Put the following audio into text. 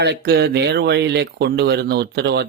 നേർവഴിയിലേക്ക് കൊണ്ടുവരുന്ന ഉത്തരവാദിത്വം.